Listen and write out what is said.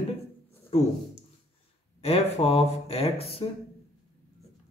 2 f of x।